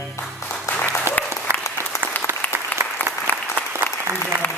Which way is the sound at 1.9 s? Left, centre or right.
Left.